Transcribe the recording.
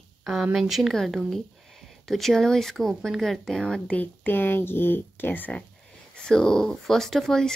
Mention कर दूँगी। तो चलो इसको ओपन करते हैं और देखते हैं ये कैसा है। So first of all.